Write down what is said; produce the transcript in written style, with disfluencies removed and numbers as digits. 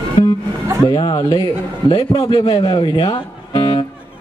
भैया, लय लय प्रॉब्लेम आहे वहिनी हा.